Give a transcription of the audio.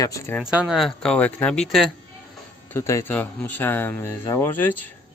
Przykręcona, kołek nabity. Tutaj to musiałem założyć.